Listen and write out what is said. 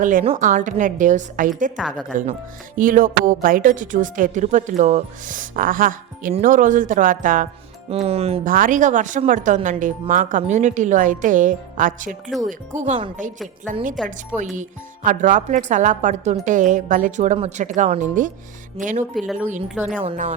తాగలేను, alternate days అయితే తాగగలను. ఈలోపు బయట వచ్చి చూస్తే తిరుపతిలో ఆహా, ఎన్నో రోజుల తర్వాత భారీగా వర్షం పడుతోందండి. మా కమ్యూనిటీలో అయితే ఆ చెట్లు ఎక్కువగా ఉంటాయి, చెట్లన్నీ తడిచిపోయి ఆ డ్రాప్లెట్స్ అలా పడుతుంటే భలే చూడముచ్చటగా ఉండింది. నేను పిల్లలు ఇంట్లోనే ఉన్నాం.